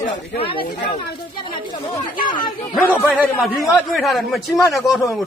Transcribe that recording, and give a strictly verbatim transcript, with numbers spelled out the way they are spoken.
မင်းတို့ပိုင်ထားတယ်မှာဒီကကျွေးထားတယ်ဒီမှာချီမနဲ့ကောထုံးကို။